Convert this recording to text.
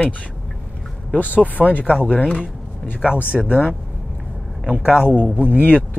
Gente, eu sou fã de carro grande, de carro sedã. É um carro bonito,